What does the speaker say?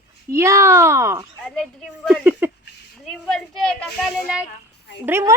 या. अरे, dream world, dream वर्ल्डचे काका आलेला आहे. ड्रीम.